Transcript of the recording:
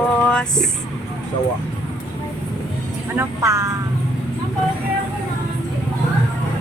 Sawa. Ano pa?